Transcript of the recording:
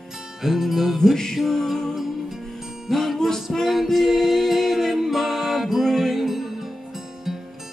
And the vision that was planted in my brain.